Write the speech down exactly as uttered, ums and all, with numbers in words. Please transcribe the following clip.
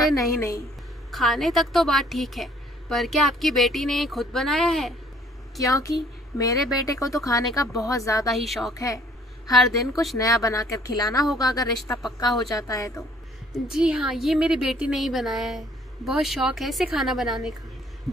नहीं नहीं, खाने तक तो बात ठीक है, पर क्या आपकी बेटी ने खुद बनाया है? क्योंकि मेरे बेटे को तो खाने का बहुत ज़्यादा ही शौक है, हर दिन कुछ नया बनाकर खिलाना होगा अगर रिश्ता पक्का हो जाता है तो। जी हाँ, ये मेरी बेटी ने ही बनाया है, बहुत शौक है इसे खाना बनाने का।